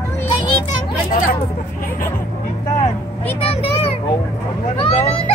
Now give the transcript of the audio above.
Hey, Ethan! Ethan! Ethan, there! You wanna go?